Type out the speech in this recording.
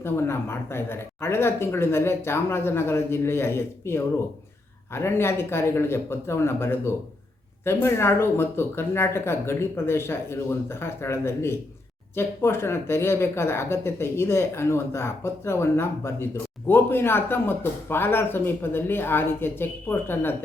ಪ್ರಯತ್ನವನ್ನು ಮಾಡ್ತಾ ಇದ್ದಾರೆ. ಕಳೆದ ತಿಂಗಳಿನಲ್ಲೇ ಚಾಮರಾಜನಗರ ಜಿಲ್ಲೆಯ SP ಅವರು ಅರಣ್ಯಾಧಿಕಾರಿಗಳಿಗೆ ಪತ್ರವನ್ನು ಬರೆದು ತಮಿಳುನಾಡು ಮತ್ತು ಕರ್ನಾಟಕ ಗಡಿ ಪ್ರದೇಶ ಇರುವಂತಹ ಸ್ಥಳದಲ್ಲಿ ಚೆಕ್ ಪೋಸ್ಟನ್ನು ತೆರೆಯಬೇಕಾದ ಅಗತ್ಯತೆ ಇದೆ ಅನ್ನುವಂತಹ ಪತ್ರವನ್ನು ಬರೆದಿದ್ದರು. ಗೋಪಿನಾಥ ಮತ್ತು ಪಾಲಾರ್ ಸಮೀಪದಲ್ಲಿ ಆ ರೀತಿಯ ಚೆಕ್ ಪೋಸ್ಟನ್ನು.